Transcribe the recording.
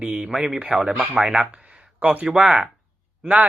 ดี ไม่ได้มีแผ่วอะไรมากมายนัก ก็คิดว่า น่า